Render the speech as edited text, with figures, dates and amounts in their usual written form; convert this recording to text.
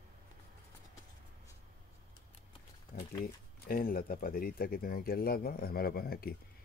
Aquí en la tapaderita que tiene aquí al lado, además lo pone aquí.